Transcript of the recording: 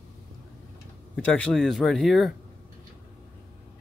which actually is right here.